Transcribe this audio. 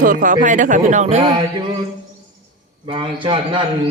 โทษขออภัยเด้อค่ะพี่น้องเด้อ บางชาตินั้น